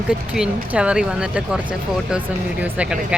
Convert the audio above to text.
നമുക്ക് ട്വിൻ ടവറിൽ വന്നിട്ട് കുറച്ച് ഫോട്ടോസും വീഡിയോസൊക്കെ എടുക്കാം.